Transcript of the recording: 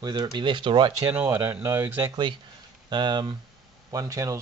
Whether it be left or right channel, I don't know exactly. One channel's